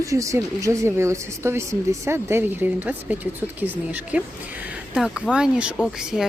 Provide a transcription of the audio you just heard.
Вже з'явилося 189 гривень, 25% знижки. Так, Ваніш Оксія.